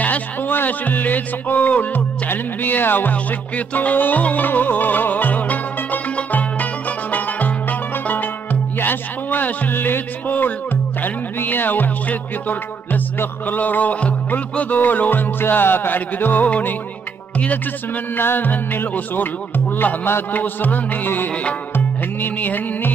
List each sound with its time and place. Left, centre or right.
0.0 s speech: left
8.7 s speech: left
13.5 s music: left
18.1 s music: left